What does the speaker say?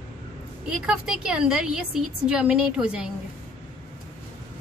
एक हफ्ते के अंदर ये सीड्स जर्मिनेट हो जाएंगे।